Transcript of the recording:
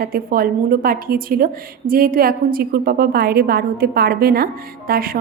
সাথে ফলমূলও পাঠিয়েছিল। যেহেতু এখন চিকুর পাপা বাইরে বার হতে পারবে না, তার।